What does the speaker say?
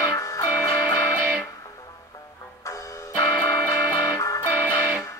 (no speech)